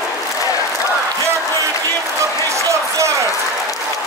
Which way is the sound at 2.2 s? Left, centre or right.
Right.